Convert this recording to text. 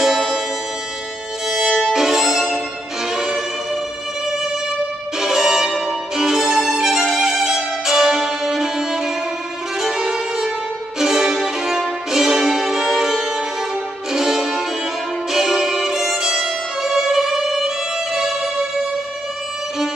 (no speech)